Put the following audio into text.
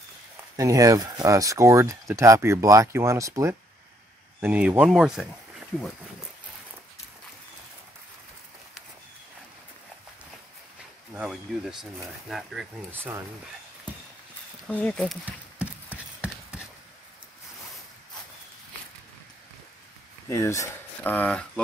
Then you have scored the top of your block you want to split. Then you need one more thing. Two more things. Now we can do this in the not directly in the sun. Oh, you're good. Is